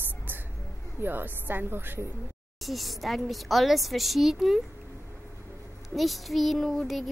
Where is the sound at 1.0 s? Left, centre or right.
Right.